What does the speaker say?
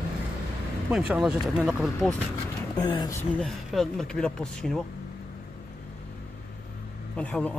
المهم ان شاء الله جات عندنا قبل poste. بسم الله، مركبين la poste chinois، غنحاولوا.